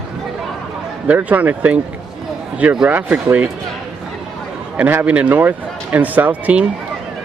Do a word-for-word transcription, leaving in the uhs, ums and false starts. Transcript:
They're trying to think geographically and having a north and south team.